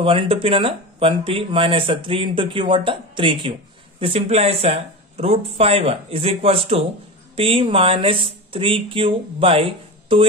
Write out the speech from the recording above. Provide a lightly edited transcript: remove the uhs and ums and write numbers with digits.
1 into p nana 1p minus 3 into q what 3q. This implies root 5 is equals to p minus 3q by 2.